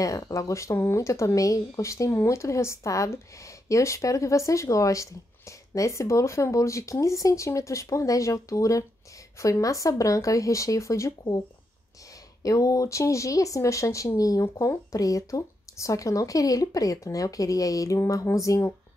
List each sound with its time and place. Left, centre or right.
0.0 s speech: left
12.4 s speech: left